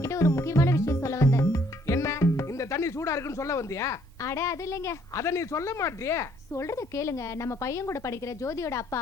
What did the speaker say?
கிட்ட ஒரு முக்கியமான விஷயம் சொல்ல வந்தேன். என்ன, இந்த தண்ணி சூடா இருக்குன்னு சொல்ல வந்தியா? அட அது இல்லைங்க. அத நீ சொல்ல மாட்டியே. சொல்றத கேளுங்க. நம்ம பையன் கூட படிக்கிற ஜோதியோட அப்பா.